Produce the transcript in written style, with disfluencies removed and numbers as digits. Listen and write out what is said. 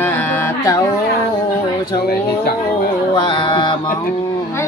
Cháu sâu mong.